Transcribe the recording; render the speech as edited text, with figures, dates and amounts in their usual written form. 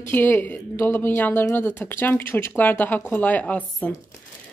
Ki dolabın yanlarına da takacağım ki çocuklar daha kolay assın.